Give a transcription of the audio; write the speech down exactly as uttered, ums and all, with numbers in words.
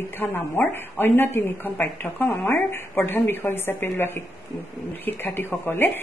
শিক্ষা নামৰ অন্য তিনিখন পাঠ্যক্ৰম আমাৰ প্ৰধান বিষয় হিচাপে লোৱা শিক্ষাৰ্থীসকলে।